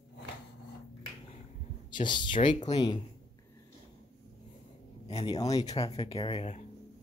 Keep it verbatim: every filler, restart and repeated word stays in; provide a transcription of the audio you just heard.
Just straight clean. And the only traffic area.